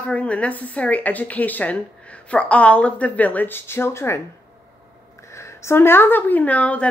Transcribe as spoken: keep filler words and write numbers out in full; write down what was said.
Offering the necessary education for all of the village children. So now that we know that